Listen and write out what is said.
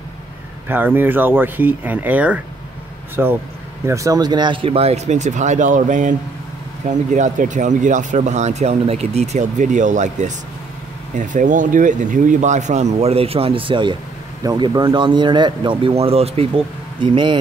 Power mirrors all work, heat and air. So, you know, if someone's gonna ask you to buy an expensive high dollar van, tell them to get out there, tell them to get off their behind, tell them to make a detailed video like this. And if they won't do it, then who you buy from and what are they trying to sell you? Don't get burned on the internet. Don't be one of those people. Demand.